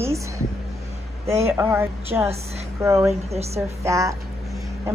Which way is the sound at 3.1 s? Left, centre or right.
Right.